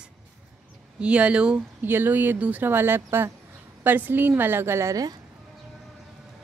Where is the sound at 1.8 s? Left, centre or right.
Right.